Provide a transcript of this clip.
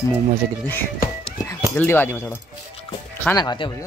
मुंह में से गिर गई। जल्दीबाजी में थोड़ा खाना खाते हैं भैया।